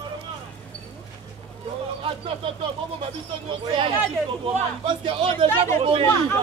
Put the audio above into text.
Boboma biso nyonso parce que oyo deja bobomi.